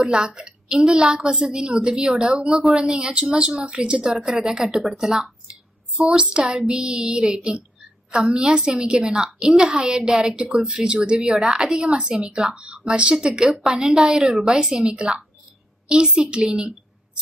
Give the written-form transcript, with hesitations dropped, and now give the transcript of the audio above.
Lock. இந்த lock வசதியின் உதவியோட உங்க குழந்தைங்க சும்மா சும்மா ஃப்ரிட்ஜை திறக்கிறத கட்டுப்படுத்தலாம். 4 star BEE rating. கம்மியாக சேமிக்க வேணாம். இந்த higher direct cool fridge உதவியோட அதிகமாக சேமிக்கலாம். வருஷத்துக்கு 12,000 ரூபாய் சேமிக்கலாம். Easy cleaning.